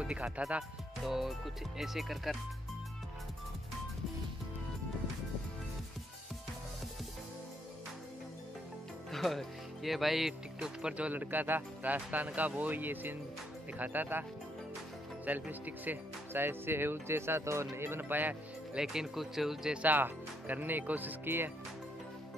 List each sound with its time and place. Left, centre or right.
0.0 s speech: centre
9.1 s speech: centre
10.6 s speech: centre
11.1 s speech: right
15.2 s speech: right
18.8 s speech: centre
19.8 s speech: right